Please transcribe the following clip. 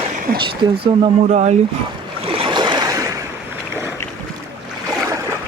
Бачите, зона муралів.